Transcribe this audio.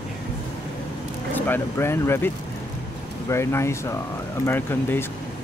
It's by the brand Wrebbit, very nice American-based